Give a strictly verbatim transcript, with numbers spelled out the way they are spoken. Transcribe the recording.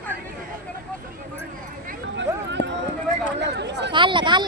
கால்ல கால்ல.